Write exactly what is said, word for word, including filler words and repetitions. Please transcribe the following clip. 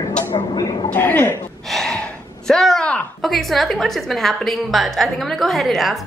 Darn it. Sarah! Okay, so nothing much has been happening, but I think I'm gonna go ahead and ask